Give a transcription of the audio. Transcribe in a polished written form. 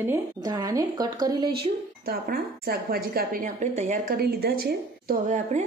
અને ધાણાને કટ કરી લઈશું. તો આપણા શાકભાજી કાપીને આપણે તૈયાર કરી લીધા છે. તો હવે આપણે